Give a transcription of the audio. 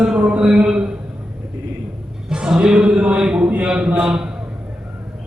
പ്രവർത്തനങ്ങൾ സമയബന്ധിതമായി പൂർത്തിയാക്കുന്ന.